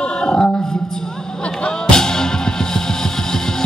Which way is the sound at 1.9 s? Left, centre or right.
Centre.